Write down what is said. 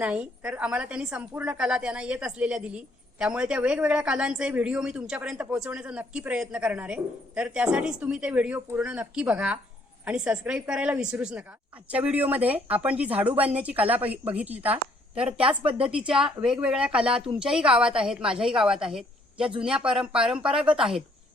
नाही, तर आम्हाला त्यांनी संपूर्ण कला त्यांना येत असलेल्या दिली. त्यामुळे त्या वेगवेगळ्या कलांचे व्हिडिओ मी तुमच्यापर्यंत पोहोचवण्याचा नक्की प्रयत्न करणार आहे. तर त्यासाठीच तुम्ही ते व्हिडिओ पूर्ण नक्की बघा आणि सबस्क्राईब करायला विसरूच नका. आजच्या व्हिडिओमध्ये आपण जी झाडू बांधण्याची कला बघितली तर त्याच पद्धतीच्या वेगवेगळ्या कला तुमच्याही गावात आहेत, माझ्याही गावात आहेत, ज्या जुन्या परंपरागत आहेत.